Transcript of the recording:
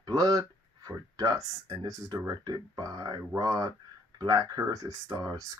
Blood for Dust, and this is directed by Rod Blackhurst. It stars